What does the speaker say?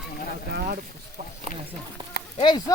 God Pushpa.